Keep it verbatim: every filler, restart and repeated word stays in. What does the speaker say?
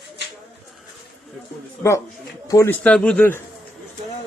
Bak polisler budur.